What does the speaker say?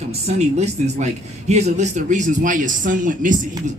I'm Sonny Liston's like, here's a list of reasons why your son went missing. He was